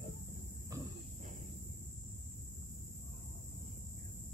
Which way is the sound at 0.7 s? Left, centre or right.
Centre.